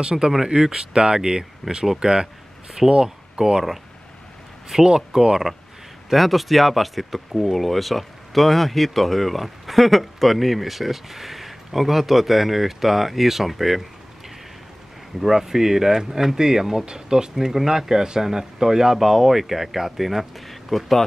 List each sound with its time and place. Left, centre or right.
0.0 s speech: right
4.7 s speech: centre
6.0 s speech: centre
15.1 s speech: centre
20.4 s a sound: centre